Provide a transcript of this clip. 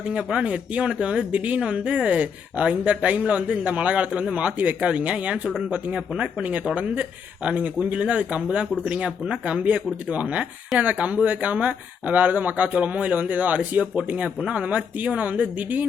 பார்த்தீங்க அப்படின்னா நீங்கள் தீவனத்தை வந்து திடீர்னு வந்து இந்த டைமில் வந்து இந்த மழை காலத்தில் வந்து மாற்றி வைக்காதீங்க. ஏன் சொல்கிறேன்னு பார்த்தீங்க அப்படின்னா இப்போ நீங்கள் தொடர்ந்து நீங்கள் குஞ்சுலேருந்து அது கம்பு தான் கொடுக்குறீங்க அப்படின்னா கம்பியே கொடுத்துட்டு வாங்க. அந்த கம்பு வைக்காமல் வேறு ஏதோ மக்காச்சோளமோ இல்லை வந்து ஏதோ அரிசியோ போட்டிங்க அப்படின்னா அந்த மாதிரி தீவனம் வந்து திடீர்னு.